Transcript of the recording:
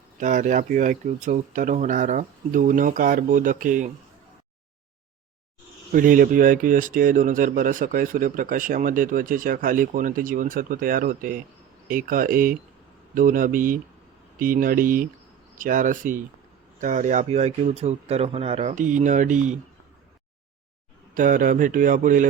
तर या PYQचं उत्तर होणार 2 कार्बोदके. पुढील PYQ STI 2012. सकाळी सूर्यप्रकाशामध्ये त्वचेच्या खाली कोणते जीवनसत्व तयार होते? 1 A, 2 B, 3 D, 4 C. तर या PYQचं उत्तर होणार 3 डी. तर भेटूया पुढील.